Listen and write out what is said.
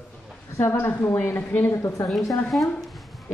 עכשיו אנחנו נקרין את התוצרים שלכם.